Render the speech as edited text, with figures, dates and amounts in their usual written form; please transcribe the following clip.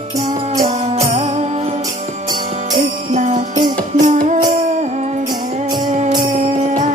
Krishna Krishna.